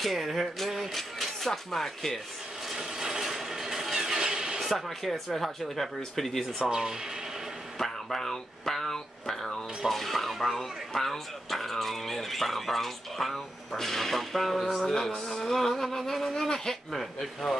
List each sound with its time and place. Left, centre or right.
0.0 s speech: centre
2.7 s vehicle: centre
4.6 s speech: centre
6.7 s speech: centre
7.8 s speech: centre
16.3 s speech: centre
16.9 s speech: centre